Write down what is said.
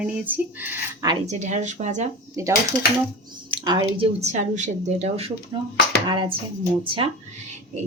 নিয়েছি। আর এই যে ঢ্যাঁড়স ভাজা, এটাও শুকনো। আর এই যে উচ্ছে আলু সেদ্ধ, এটাও শুকনো। আর আছে মোচা। এই।